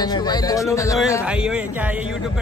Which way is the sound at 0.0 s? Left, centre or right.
Centre.